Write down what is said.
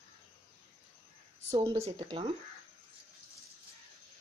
சோம்பு சேர்த்துக்கலாம்.